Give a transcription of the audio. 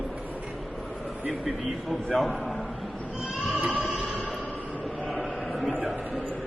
Він під'їхав, взяв сміття.